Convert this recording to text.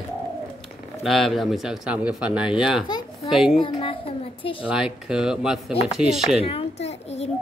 Đây, bây giờ mình sẽ sang cái phần này nhá. Think like a mathematician.